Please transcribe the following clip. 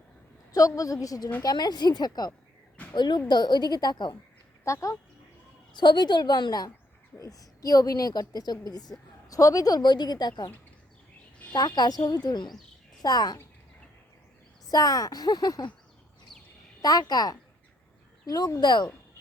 চোখ বোঝো কিসের জন্য? ক্যামেরার দিকে তাকাও, ওই লুক দাও, ওইদিকে তাকাও, তাকাও, ছবি তুলবো আমরা। কি অভিনয় করতে চোখ বুঝেছে, ছবি তুলবো, ওইদিকে তাকাও, তাকা, ছবি তুলবো। সা সা টাকা, লুক দাও।